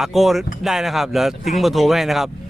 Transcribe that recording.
โก้ได้นะครับเดี๋ยวทิ้งเบอร์โทรไว้ให้นะครับ